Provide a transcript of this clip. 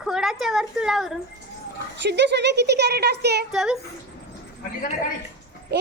खोडाच्या वर्तुळावरून. शुद्ध सोने किती कॅरेट असते? 24.